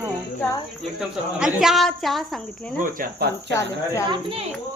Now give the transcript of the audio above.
एकदम. आणि चहा, चहा सांगितले ना? हो, चहा, पाच चहा. चालेल चालेल.